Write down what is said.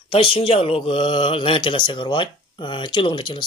ད་ཤིང་བྱ་ལོ་གི་ལན་དེ་ལ་ཟེར་གི་རེད་བ། སྤྱི་ལོ་འདྲ་ཅིག་ལ།